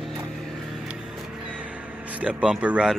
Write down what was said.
Step bumper rotted.